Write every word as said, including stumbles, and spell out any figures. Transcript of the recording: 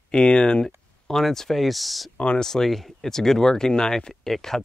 And on its face, honestly, it's a good working knife. It cuts.